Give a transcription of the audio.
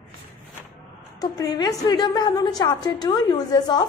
तो previous video में हम लोग ने chapter 2 uses of